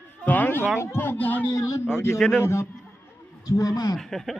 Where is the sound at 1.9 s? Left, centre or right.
Left.